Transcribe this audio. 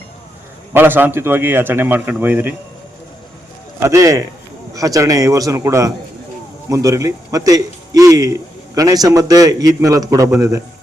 ಭಾಳ ಶಾಂತಿಯುತವಾಗಿ ಆಚರಣೆ ಮಾಡ್ಕೊಂಡು ಬಂದಿದ್ರಿ. ಅದೇ ಆಚರಣೆ ಈ ವರ್ಷನೂ ಕೂಡ ಮುಂದುವರಿಲಿ. ಮತ್ತು ಈ ಗಣೇಶ ಮಧ್ಯೆ ಈದ್ ಮಿಲಾದ್ ಕೂಡ ಬಂದಿದೆ.